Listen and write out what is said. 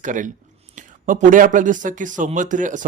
करेल. मग पुढे आपल्याला दिसतं की सौमित्र.